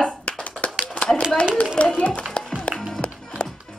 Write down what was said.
As de Bayu, Stephia.